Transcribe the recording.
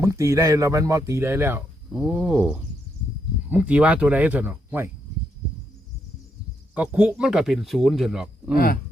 มึงตีได้แล้วมันบ่ตีได้แล้ว โอ้ มึงตีว่าตัวใดซั่นดอกห้วย ก็คุมันก็เป็นศูนย์ซั่นดอก อืม